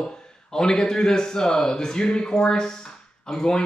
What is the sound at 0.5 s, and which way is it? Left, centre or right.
A man's voice, centre.